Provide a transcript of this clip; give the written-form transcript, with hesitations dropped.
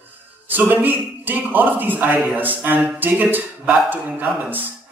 So when we take all of these ideas and take it back to incumbents